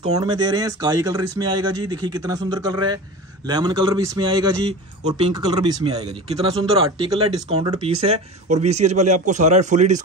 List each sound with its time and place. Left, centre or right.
0.0 s a man's voice: centre